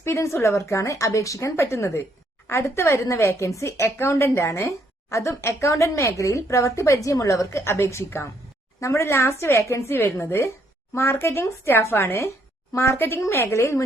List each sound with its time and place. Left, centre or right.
0.0 s a woman's voice: left